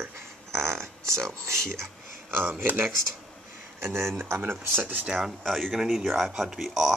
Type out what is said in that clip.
So yeah, hit next, and then I'm going to set this down. You're going to need your iPod to be off.